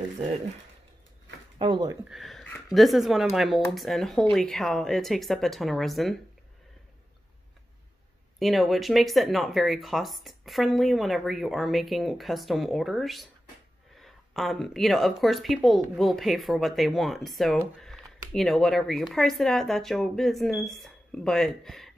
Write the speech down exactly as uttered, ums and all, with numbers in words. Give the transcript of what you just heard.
Is it? Oh, look. This is one of my molds, and holy cow, it takes up a ton of resin. You know, which makes it not very cost friendly whenever you are making custom orders. Um, you know, of course, people will pay for what they want. So, you know, whatever you price it at, that's your business. But